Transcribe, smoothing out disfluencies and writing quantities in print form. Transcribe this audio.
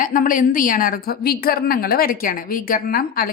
നമ്മൾ എന്ത് ചെയ്യാണ്? വികർണങ്ങൾ വരയ്ക്കുകയാണ്. വികർണം.